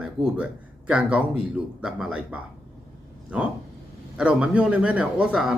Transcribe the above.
ကိုယ့်အတွက်ကံကောင်းပြီလို့သတ်မှတ်လိုက်ပါနော်။အဲ့တော့မမျှော်လင့်ဘဲနဲ့ဩဇာအာ